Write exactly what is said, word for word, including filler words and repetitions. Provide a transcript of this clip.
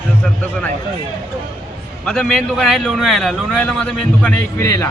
Sir, तसं नाही. माझं मेन दुकान आहे लोणावळ्याला. लोणावळ्याला माझं मेन दुकान आहे एकविरेला.